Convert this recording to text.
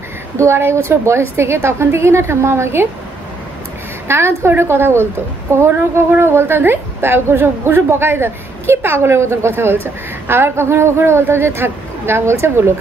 2-2.5 বছর বয়স থেকে, তখন থেকেই না ঠাম্মা আমাকে নানা ধরনের কথা বলতো। কখনো কখনো বলতাম যে সব বকা দিতাম, কি পাগলের মতন কথা বলছে। আবার কখনো কখনো বলতাম যে থাক, যা বলছে বলুক।